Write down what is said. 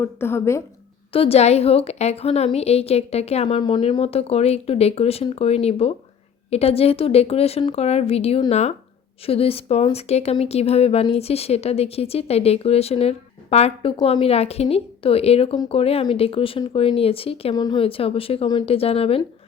করতে হবে। তো যাই হোক, এখন আমি এই কেকটাকে আমার মনের মতো করে একটু ডেকোরেশন করে নিব। এটা যেহেতু ডেকোরেশন করার ভিডিও না, শুধু স্পঞ্জ কেক আমি কিভাবে বানিয়েছি সেটা দেখিয়েছি, তাই ডেকোরেশনের পার্টটুকু আমি রাখিনি। তো এরকম করে আমি ডেকোরেশন করে নিয়েছি। কেমন হয়েছে অবশ্যই কমেন্টে জানাবেন।